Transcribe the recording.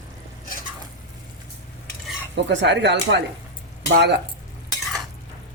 ఒకసారి కలపాలి బాగా.